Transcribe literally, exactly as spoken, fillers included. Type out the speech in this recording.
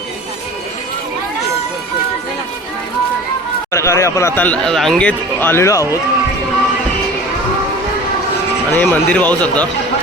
प्रकारे आपण आता रांगेत आलेलो आहोत आणि हे मंदिर पाहू शकता.